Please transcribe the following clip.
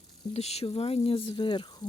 Дощування зверху.